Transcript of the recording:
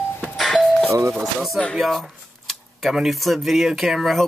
I don't know if I What's up, y'all? Got my new flip video camera. Hope.